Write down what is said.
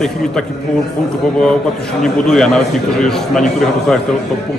Tej chwili taki punkt poboru opłat już się nie buduje, a nawet niektórzy już na niektórych autostradach to punkt.